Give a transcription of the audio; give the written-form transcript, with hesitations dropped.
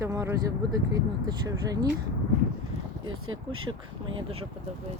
Морозі буде квітнути чи вже ні. І ось цей кущик мені дуже подобається.